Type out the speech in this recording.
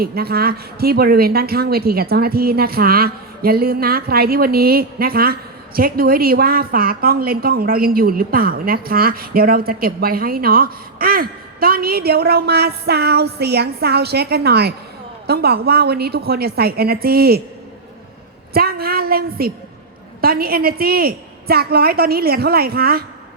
นะคะ ที่บริเวณด้านข้างเวทีกับเจ้าหน้าที่นะคะ อย่าลืมนะใครที่วันนี้นะคะ เช็คดูให้ดีว่าฝากล้องเลนส์กล้องของเรายังอยู่หรือเปล่านะคะ เดี๋ยวเราจะเก็บไว้ให้เนาะอ่ะตอนนี้เดี๋ยวเรามาซาวเสียง sound check กันหน่อย ต้องบอกว่าวันนี้ทุกคนเนี่ยใส่ energy จ้าง5เล่ม10ตอนนี้ energy จาก100ตอนนี้เหลือเท่าไหร่คะ?